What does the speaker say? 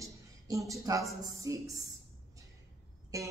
In 2006.